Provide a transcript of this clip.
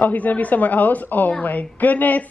Oh, he's going to be somewhere else? Oh my goodness.